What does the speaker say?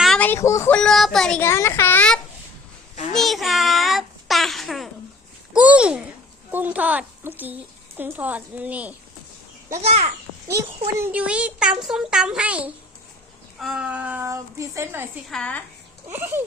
วันนี้ครูคุณเรือเปิดอีกแล้วนะครับ นี่ครับตา กุ้ง กุ้งทอดเมื่อกี้กุ้งทอดนี่ แล้วก็มีคุณยุ้ยตำส้มตำให้ Present หน่อยสิคะ